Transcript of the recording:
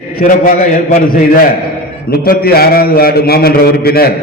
சிறப்பாக ஏற்பாடு செய்த 36வது வார்டு மாமன்ற உறுப்பினர்.